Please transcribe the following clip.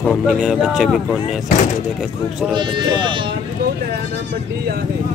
کونی ہے، بچے وی کونے آ سارے، دیکھے خوبصورت بچے۔